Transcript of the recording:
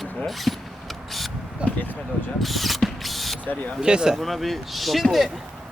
Kesmedi hocam. Keser ya. Keser. Buna bir Şimdi.